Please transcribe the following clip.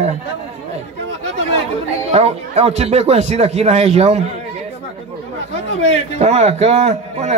É um time bem conhecido aqui na região. Camacan.